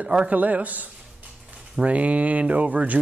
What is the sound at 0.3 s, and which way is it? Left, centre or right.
A man's voice, right.